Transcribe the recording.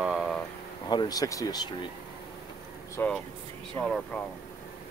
160th Street. So it's not our problem.